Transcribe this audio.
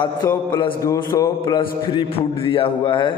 700 plus 200 plus free food दिया हुआ है।